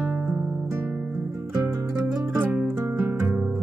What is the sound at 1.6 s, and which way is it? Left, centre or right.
Music, right.